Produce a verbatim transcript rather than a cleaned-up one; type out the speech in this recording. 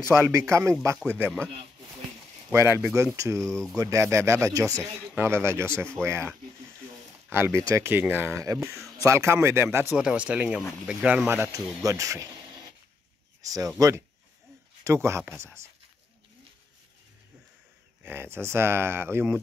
So I'll be coming back with them, huh? Where I'll be going to go there, the, the other Joseph, now the other Joseph, where I'll be taking. Uh, so I'll come with them. That's what I was telling um, the grandmother to Godfrey. So good. Tuko hapa sasa. Eh, sasa huyu.